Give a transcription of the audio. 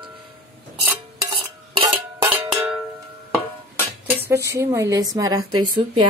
त्यसपछि मैले यसमा राख्दैछु प्याज।